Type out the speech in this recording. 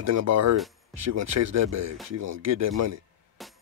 Thing about her, she gonna chase that bag. She gonna get that money.